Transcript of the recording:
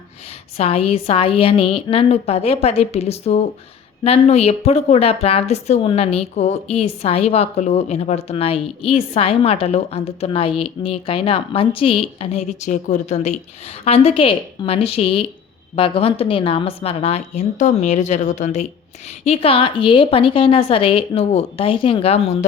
సాయి సాయి అని నన్ను పదే పదే పిలుస్తూ నన్ను ఎప్పుడు కూడా ప్రార్థిస్తూ ఉన్న నీకు ఈ సాయి వాక్కులు వినపడుతున్నాయి, ఈ సాయి మాటలు అందుతున్నాయి. నీకైనా మంచి అనేది చేకూరుతుంది. అందుకే మనిషి భగవంతుని నామస్మరణ ఎంతో మేలు జరుగుతుంది. ఇక ఏ పనికైనా సరే నువ్వు ధైర్యంగా ముందు.